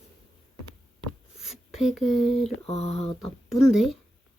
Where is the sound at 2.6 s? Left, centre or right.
Left.